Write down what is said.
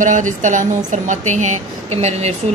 रज़ी फरमाते हैं कि मैंने रसूल।